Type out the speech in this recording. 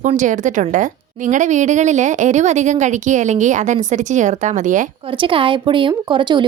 Spoon ചേർത്തിട്ടുണ്ട്. നിങ്ങളുടെ വീടുകളിൽ എരിവ് അധികം കഴിക്കുകയല്ലെങ്കിൽ അതനുസരിച്ച് ചേർത്താൽ മതിയേ. കുറച്ച് കായപ്പൊടിയും കുറച്ച്.